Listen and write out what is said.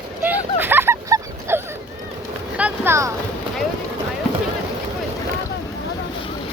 간다.